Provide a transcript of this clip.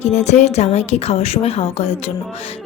কিনেছে জামাইকে খাওয়ার সময় হাওয়া করার জন্য।